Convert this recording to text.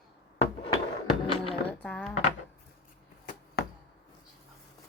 มือเลอะจ้า